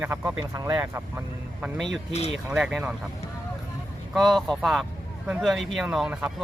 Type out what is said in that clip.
นะครับก็เป็นครั้งแรกครับมันไม่หยุดที่ครั้งแรกแน่นอนครับ ก็ขอฝากเพื่อนๆพี่ๆน้องๆนะครับ